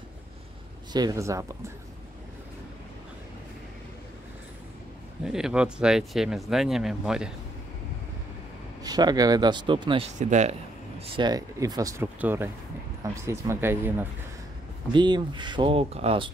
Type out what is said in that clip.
Северо-запад. И вот за этими зданиями море. Шаговой доступности, да, вся инфраструктура. Там сеть магазинов БИМ, Шелк, Асту.